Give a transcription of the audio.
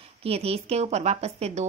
किए थे। इसके ऊपर वापस से 2